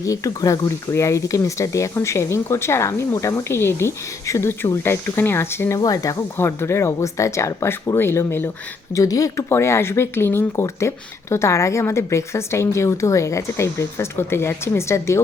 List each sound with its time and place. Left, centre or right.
0.0 s speech: left
5.8 s speech: left
6.3 s speech: left
9.0 s speech: left
9.5 s speech: left